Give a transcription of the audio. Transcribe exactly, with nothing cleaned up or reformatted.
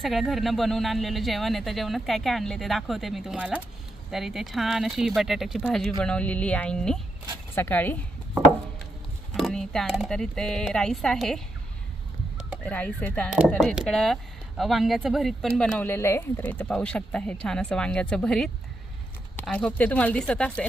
सगळं घरनं बनवून आणलेलं जेवण आहे. तर जेवणात काय काय आणले ते दाखवते मी तुम्हाला. तर इथे छान अशी ही बटाट्याची भाजी बनवलेली आहे आईंनी सकाळी आणि त्यानंतर इथे राईस आहे, राईस आहे. त्यानंतर इकडं वांग्याचं भरीत पण बनवलेलं आहे. तर इथं पाहू शकता, हे छान असं वांग्याचं भरीत. I hope ते तुम्हाला दिसत असेल.